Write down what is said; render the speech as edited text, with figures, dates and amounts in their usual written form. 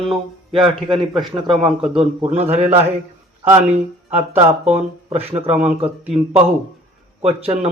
या ठिकाणी प्रश्न क्रमांक 2 पूर्ण झालेला आहे आणि आता आपण प्रश्न क्रमांक 3 पाहू. क्वेश्चन.